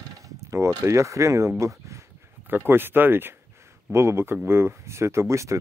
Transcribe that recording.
Вот, и я хрен какой ставить, было бы как бы все это быстро.